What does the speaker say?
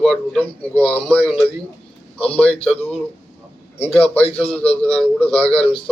పాటు ఉంటాం. ఇంకో అమ్మాయి ఉన్నది, అమ్మాయి చదువు ఇంకా పై చదువు చదవడానికి కూడా సహకారం ఇస్తాం.